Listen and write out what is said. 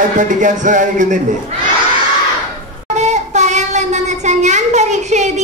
പഠിക്കാൻ സഹായിക്കുന്നില്ലേ? പറയാനുള്ളത് എന്താന്ന് വെച്ചാൽ, ഞാൻ പരീക്ഷ എഴുതി.